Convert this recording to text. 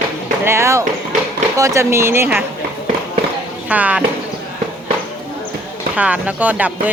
แล้วก็จะมีนี่ค่ะ ถ่าน ถ่านแล้วก็ดับด้วย